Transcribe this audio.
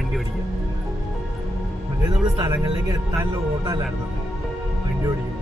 വണ്ടി ഓടിക്കുക. മറ്റേ നമ്മൾ സ്ഥലങ്ങളിലേക്ക് എത്താനുള്ള ഓട്ടമല്ലായിരുന്നു വണ്ടി ഓടിക്കുന്നത്.